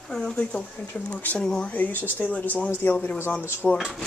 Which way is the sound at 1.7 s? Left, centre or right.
Left.